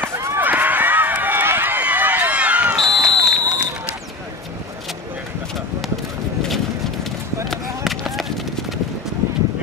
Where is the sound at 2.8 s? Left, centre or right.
Right.